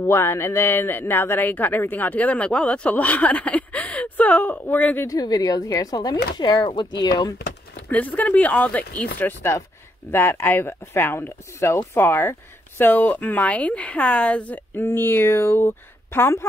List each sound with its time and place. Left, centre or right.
0.0 s speech: left
5.0 s speech: left
6.3 s speech: left
7.7 s speech: centre
14.8 s speech: left